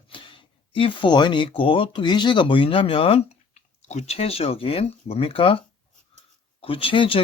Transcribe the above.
If when이 있고 또 예시가 뭐 있냐면 구체적인 뭡니까? 구체적.